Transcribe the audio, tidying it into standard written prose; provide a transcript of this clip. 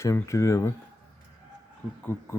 Çemkiriyor bak. Kuk kuk kuk.